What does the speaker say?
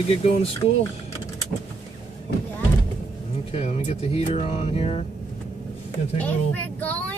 Get going to school? Yeah. Okay, let me get the heater on here. Gonna take a little. If we're going.